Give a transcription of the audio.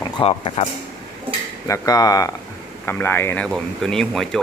ของคอกนะครับ แล้วก็ กำไลนะครับผมตัวนี้หัวโจ